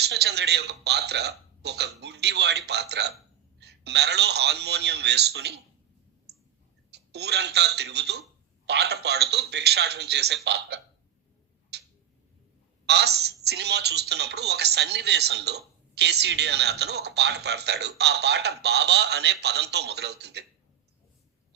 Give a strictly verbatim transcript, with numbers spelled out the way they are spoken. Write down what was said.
కృష్ణచంద్రుడి యొక్క పాత్ర ఒక గుడ్డివాడి పాత్ర. మెరలో హార్మోనియం వేసుకుని ఊరంతా తిరుగుతూ పాట పాడుతూ భిక్షాటన చేసే పాత్ర. ఆ సినిమా చూస్తున్నప్పుడు ఒక సన్నివేశంలో కేసీడీ అనే అతను ఒక పాట పాడతాడు. ఆ పాట బాబా అనే పదంతో మొదలవుతుంది.